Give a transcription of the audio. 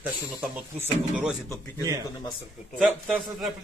Те, що воно там отпуститься по дорозі, то підтягнути, то нема сенсу. Це все треба.